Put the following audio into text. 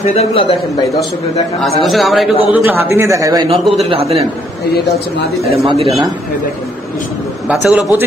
ফেদারগুলো দেখেন ভাই, দর্শকরা দেখেন। আচ্ছা দর্শক, আমরা একটু কবুতরগুলো হাতে নিয়ে দেখাই ভাই। নর কবুতরটা হাতে নেন। এই যে এটা হচ্ছে মাদি। এটা মাদিরা না? এই দেখেন কি সুন্দর। বাচ্চাগুলো 25।